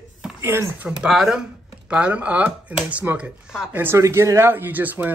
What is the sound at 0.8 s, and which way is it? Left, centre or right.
Speech, centre.